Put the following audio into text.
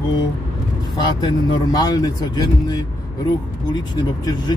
Trwa ten normalny, codzienny ruch uliczny, bo przecież życie.